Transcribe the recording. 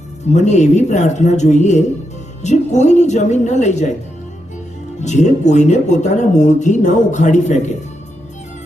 મને એવી પ્રાર્થના જોઈએ જે કોઈની જમીન ન લઈ જાય, જે કોઈને પોતાના મૂળથી ન ઉખાડી ફેંકે.